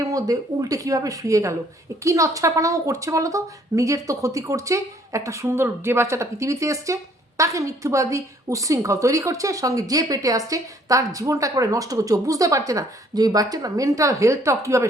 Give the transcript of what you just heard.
মধ্যে উল্টে কীভাবে শুয়ে গেল। কী নচ্ছাপানাও করছে বলো তো? নিজের তো ক্ষতি করছে, একটা সুন্দর যে বাচ্চাটা পৃথিবীতে এসছে তাকে মিথ্যুবাদী উচ্ছৃঙ্খল তৈরি করছে, সঙ্গে যে পেটে আসছে তার জীবনটা করে নষ্ট করছে। ও বুঝতে পারছে না যে ওই বাচ্চাটা মেন্টাল হেলথটাও কীভাবে।